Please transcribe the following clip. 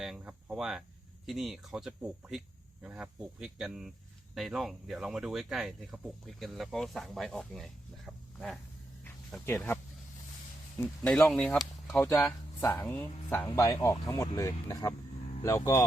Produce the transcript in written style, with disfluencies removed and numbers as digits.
งครับ เพราะว่าที่นี่เขาจะปลูกพริกนะครับ ปลูกพริกกันในร่อง เดี๋ยวลองมาดูใกล้ๆที่เขาปลูกพริกกันแล้วก็สางใบออกยังไงนะครับ สังเกตครับ ในร่องนี้ครับเขาจะสางใบออกทั้งหมดเลยนะครับ แล้วก็